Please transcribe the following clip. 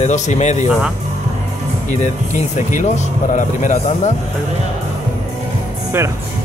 De 2,5 y de 15 kilos para la primera tanda. Espera.